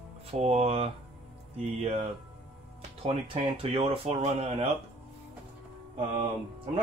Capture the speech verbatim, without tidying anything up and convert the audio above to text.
For the uh, twenty ten Toyota four runner and up. Um, I'm not.